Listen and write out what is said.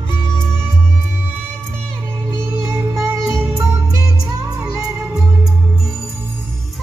तेरे लिए पलकों की झालर बुनूं।